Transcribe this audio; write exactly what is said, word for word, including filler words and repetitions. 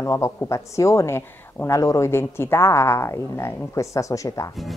Nuova occupazione, una loro identità in, in questa società.